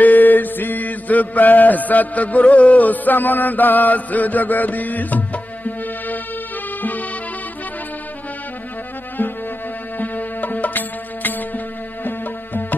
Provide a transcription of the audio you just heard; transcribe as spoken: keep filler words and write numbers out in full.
शीस पै सतगुरु समन दास जगदीश।